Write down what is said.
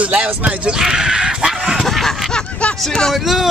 Last night, just she don't look.